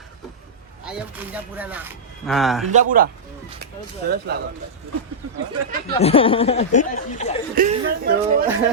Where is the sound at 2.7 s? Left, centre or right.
Right.